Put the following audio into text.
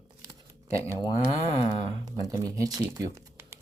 แกะไงว่า มันจะมีให้ฉีกอยู่